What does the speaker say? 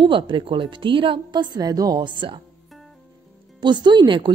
Uva preko leptira pa sve do osa. Postoji nekoliko